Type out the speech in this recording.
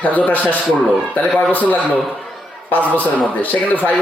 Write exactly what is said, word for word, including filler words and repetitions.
হেফজটা শেষ করলো, তাহলে কয় বছর লাগলো? পাঁচ বছরের মধ্যে। সে কিন্তু ফাইভ।